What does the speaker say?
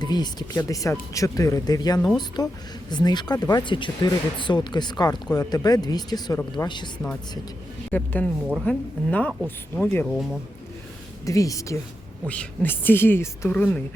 254,90, знижка 24% з карткою АТБ 242,16. Кептен Морган на основі рому. 200, ой, не з цієї сторони.